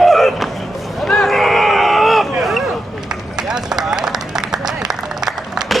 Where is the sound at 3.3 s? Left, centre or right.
Centre.